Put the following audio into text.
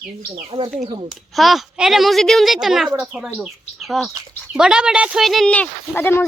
আমি আর তুমি খামু। হ, এটা মসজিদ দিউন যাইতো না। বড় থনাইলো। হ, বড় বড় থই দেন নে বাদে।